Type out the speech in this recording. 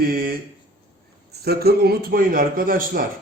Sakın unutmayın arkadaşlar.